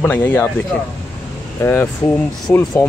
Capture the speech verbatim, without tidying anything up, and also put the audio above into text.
बनाई है ये आप देखें, foam full form.